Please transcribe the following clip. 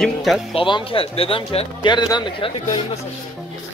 Kel. Babam kel, dedem kel, diğer dedem de kel. Tek dayımda saç.